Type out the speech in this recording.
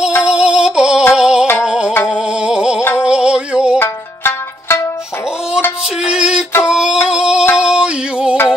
ばよ八かよ。